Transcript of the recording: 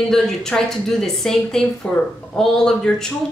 Though you try to do the same thing for all of your children.